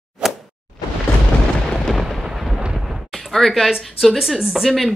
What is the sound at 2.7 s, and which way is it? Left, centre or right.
Eruption, centre.